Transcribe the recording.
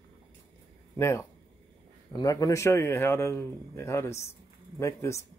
Now, I'm not going to show you how to make this